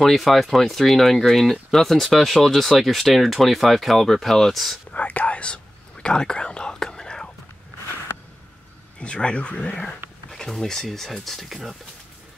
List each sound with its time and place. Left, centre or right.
0.0 s speech: centre
4.9 s whispering: left
5.4 s whispering: left
9.0 s speech: left
10.5 s speech: centre
11.4 s speech: centre